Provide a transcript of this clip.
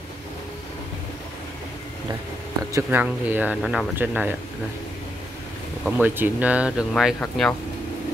Đây, các chức năng thì nó nằm ở trên này ạ. Đây, có 19 đường may khác nhau.